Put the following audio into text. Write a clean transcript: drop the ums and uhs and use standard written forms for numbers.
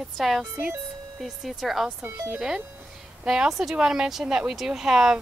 Style seats. These seats are also heated. And I also do want to mention that we do have